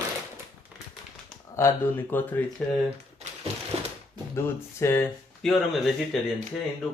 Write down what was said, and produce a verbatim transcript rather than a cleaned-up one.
આદુની કોથળી છે, દૂધ છે. પ્યોર અમે વેજીટેરિયન છે, હિન્દુ.